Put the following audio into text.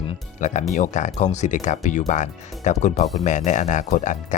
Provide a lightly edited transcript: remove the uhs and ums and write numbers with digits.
แล้วก็มีโอกาสคงสิได้กลับไปอยู่บ้านกับคุณพ่อคุณแม่ในอนาคตอันใก